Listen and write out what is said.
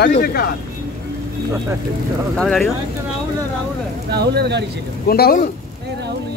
কার গাড়ি? রাহুলের গাড়ি ছিল। কোন রাহুল? রাহুল।